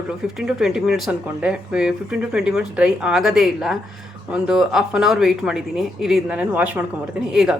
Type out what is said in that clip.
15 to 20 minutes ಅಂದ್ಕೊಂಡೆ. 15 to 20 minutes dry ಆಗೋದೇ ಇಲ್ಲ. ಒಂದು half an hour weight ಮಾಡಿದ್ದೀನಿ. ಇಲ್ಲಿ ನಾನು ವಾಶ್ ಮಾಡ್ಕೊಂಬರ್ತೀನಿ. ಹೇಗಾಗುತ್ತೆ.